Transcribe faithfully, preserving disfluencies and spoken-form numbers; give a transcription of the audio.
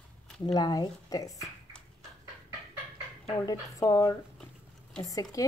like this. Hold it for a second.